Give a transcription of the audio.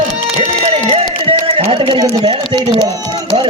எதிரிகளை நேருக்கு நேராக ஆட்டுக்கறி கொஞ்சம் வேலை செய்து போலாம்.